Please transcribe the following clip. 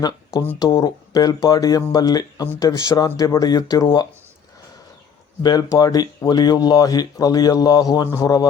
ಕುಂತೂರು ಬೇಲ್ಪಾಡಿ ಎಂಬಲ್ಲಿ ಅಂತ್ಯವಿಶ್ರಾಂತಿ ಪಡೆಯುತ್ತಿರುವ ಬೇಲ್ಪಾಡಿ ವಲಿಯುಲ್ಲಾಹಿ ರಲಿಯಲ್ಲಾಹು ಅನ್ಹುರವರ.